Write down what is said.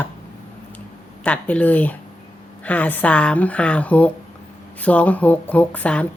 ตัดไปเลย 53 56 26 63